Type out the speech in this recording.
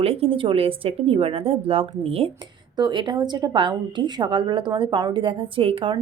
বলেই কিন্তু চলে এসেছে একটা new another blog নিয়ে। তো এটা হচ্ছে একটা পাউরুটি। সকালবেলা তোমাদের পাউরুটি দেখাচ্ছে এই কারণে।